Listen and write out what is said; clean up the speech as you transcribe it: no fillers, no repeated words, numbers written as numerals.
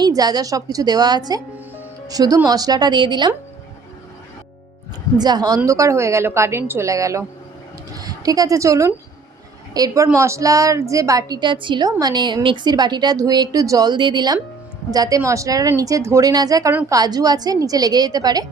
যা যা সব কিছু দেওয়া আছে, শুধু মশলাটা দিয়ে দিলাম। যা অন্ধকার হয়ে গেল, কারেন্ট চলে গেল। ঠিক আছে, চলুন। এরপর মশলার যে বাটিটা ছিল, মানে মিক্সির বাটিটা ধুয়ে একটু জল দিয়ে দিলাম, যাতে মশলাটা নিচে ধরে না যায়, কারণ কাজু আছে, নিচে লেগে যেতে পারে।